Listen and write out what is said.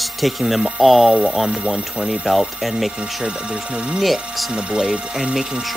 Taking them all on the 120 belt and making sure that there's no nicks in the blades and making sure